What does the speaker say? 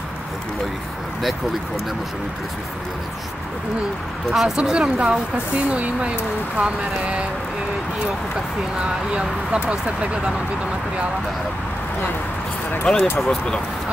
Bilo ih nekoliko, ne možemo u interesu istrage reći. A s obzirom da u kasinu imaju kamere i oko kasina, je li zapravo sve pregledano od videomaterijala? Naravno. Hvala lijepa, gospodo.